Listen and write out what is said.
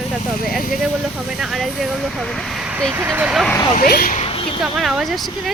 পাল্টাতে হবে। এক জায়গায় বললো হবে না, আর এক জায়গায় বললো হবে না, তো এইখানে বললো হবে, কিন্তু আমার আওয়াজ আসছে কিনা।